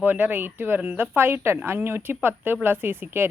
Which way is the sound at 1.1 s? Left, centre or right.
Right.